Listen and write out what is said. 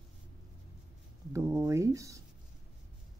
Dois.